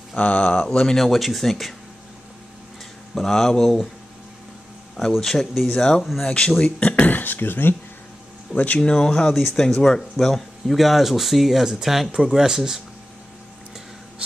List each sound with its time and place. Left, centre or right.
0.1 s speech: left
0.9 s speech: centre
3.2 s speech: centre
5.2 s speech: centre
6.6 s a sound: left
7.1 s speech: left
8.5 s speech: left
8.8 s speech: centre
9.3 s speech: centre